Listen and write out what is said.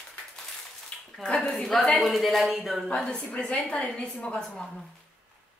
Quando si presenta quelli della Lidl. Quando si presenta l'ennesimo caso umano.